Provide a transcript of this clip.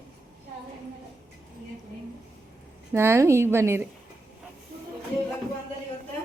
ನಾನು ಈಗ ಬನ್ನಿರಿ.